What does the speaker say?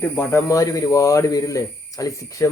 ഭടന്മാര് ഒരുപാട് പേരില്ലേ, അല്ലെങ്കിൽ.